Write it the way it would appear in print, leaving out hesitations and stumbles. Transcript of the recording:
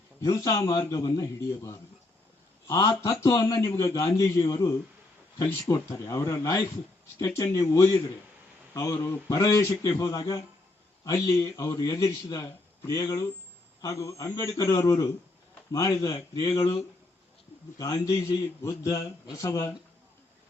ಹಿಂಸಾ ಮಾರ್ಗವನ್ನು ಹಿಡಿಯಬಾರದು. ಆ ತತ್ವವನ್ನು ನಿಮಗೆ ಗಾಂಧೀಜಿಯವರು ಕಲಿಸಿಕೊಡ್ತಾರೆ. ಅವರ ಲೈಫ್ ಸ್ಕೆಚನ್ನು ನೀವು ಓದಿದರೆ, ಅವರು ಪರದೇಶಕ್ಕೆ ಹೋದಾಗ ಅಲ್ಲಿ ಅವರು ಎದುರಿಸಿದ ಕ್ರಿಯೆಗಳು ಹಾಗೂ ಅಂಬೇಡ್ಕರ್ ಅವರು ಮಾಡಿದ ಕ್ರಿಯೆಗಳು, ಗಾಂಧೀಜಿ, ಬುದ್ಧ, ಬಸವ.